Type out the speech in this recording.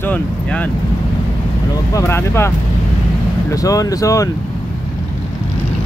Luzon, yan. Maluwag pa, marami pa. Luzon, Luzon.